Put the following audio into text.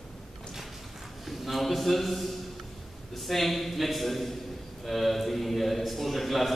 Now this is the same mixes, the exposure glass.